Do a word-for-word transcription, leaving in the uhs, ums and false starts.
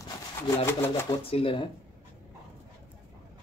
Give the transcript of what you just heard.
गुलाबी कलर का पोत सील दे रहे हैं।